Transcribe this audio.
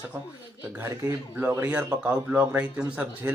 सको। तो घर के ब्लॉग रही और पकाऊ ब्लॉग रही, तुम सब झेल।